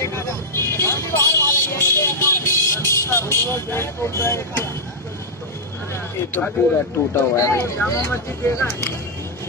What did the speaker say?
ये तो पूरा टूटा हुआ है।